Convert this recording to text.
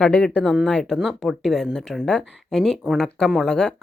കടുകിട്ട് നന്നായിട്ടൊന്ന് പൊട്ടി വന്നിട്ടുണ്ട്. ഇനി ഉണക്കമുളക്.